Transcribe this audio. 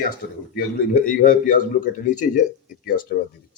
পেঁয়াজটা দেখুন, পেঁয়াজগুলো এইভাবে পেঁয়াজগুলো কেটে নিয়েছি, এই যে এই পেঁয়াজটা এবার দিয়ে দিচ্ছি।